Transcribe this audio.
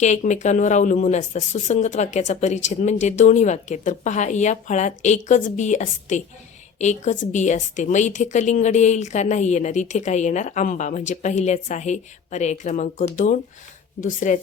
एकमेकांवर अवलंबून असतात. सुसंगत वाक्याचा परिच्छेद म्हणजे दोन्ही वाक्य. तर पहा, या फळात एकच बी असते, एकच बी असते. मग इथे कलिंगड येईल का? नाही येणार. इथे काय येणार? आंबा. म्हणजे पहिल्याच आहे पर्याय क्रमांक 2, दुसऱ्या.